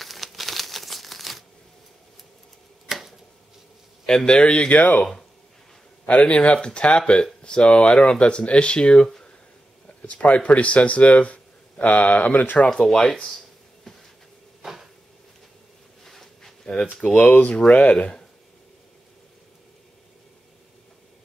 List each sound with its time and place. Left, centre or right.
0.0 s crumpling: centre
2.9 s a sound: centre
4.0 s a man's voice: centre
4.4 s speech: left
4.7 s speech: left
6.0 s speech: left
10.2 s speech: left
12.6 s speech: centre
14.6 s a sound: centre
16.0 s a sound: centre
17.0 s speech: left
17.3 s speech: left
17.6 s speech: left